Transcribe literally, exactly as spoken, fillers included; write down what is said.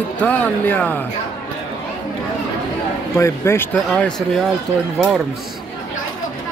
Italia! Bei Beste Eis Rialto in Worms.